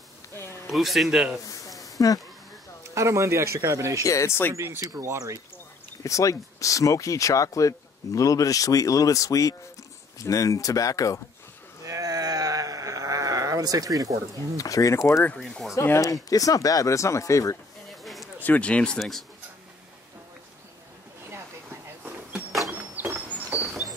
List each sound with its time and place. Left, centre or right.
0.7 s a man's voice: centre
1.4 s a sound: left
2.9 s speech: right
4.0 s speech: left
4.6 s speech: right
6.0 s speech: left
11.8 s a sound: right
14.6 s speech: left
15.3 s a man's voice: centre
15.7 s speech: left
18.0 s a sound: centre
18.4 s speech: centre
18.9 s a man's voice: centre
22.0 s a sound: right